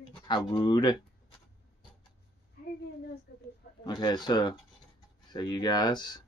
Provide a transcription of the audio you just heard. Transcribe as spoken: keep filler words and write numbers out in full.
How rude. I didn't even know it was gonna be part. Okay, so, so you guys.